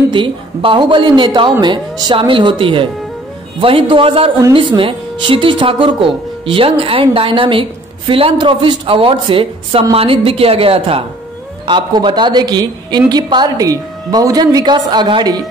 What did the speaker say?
गिनती बाहुबली नेताओं में शामिल होती है। वहीं 2019 में क्षितिज ठाकुर को young and dynamic philanthropist award से सम्मानित भी किया गया था। आपको बता दें कि इनकी पार्टी बहुजन विकास आघाड़ी।